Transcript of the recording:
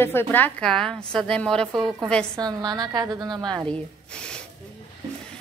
Foi pra cá, essa demora foi conversando lá na casa da Dona Maria.